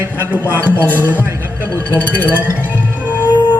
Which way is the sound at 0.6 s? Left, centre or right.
Right.